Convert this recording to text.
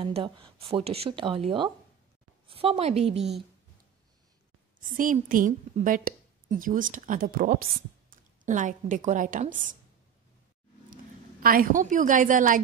The photo shoot earlier for my baby. Same theme but used other props like decor items. I hope you guys are like.